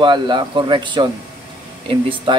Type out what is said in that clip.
Correction in this type.